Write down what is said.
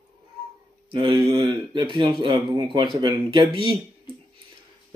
La puissance, comment elle s'appelle? Gabi.